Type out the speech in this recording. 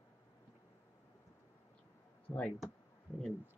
It's like freaking.